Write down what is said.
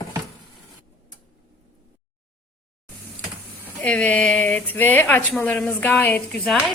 Evet ve açmalarımız gayet güzel.